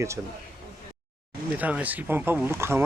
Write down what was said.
Geçelim. Bir tane eski pompa bulduk ama.